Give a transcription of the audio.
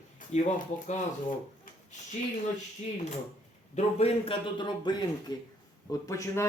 І вам показував щільно-щільно, дробинка до дробинки. От починає.